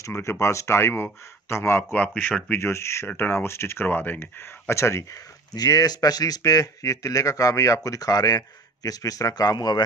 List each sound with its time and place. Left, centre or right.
0.0 s speech: left
2.0 s speech: left
2.6 s speech: left
3.8 s speech: left